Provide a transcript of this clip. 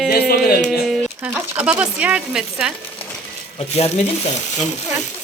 Bize son verelim ya. Heh. Babası yardım et sen. Bak yardım edeyim sana. Tamam.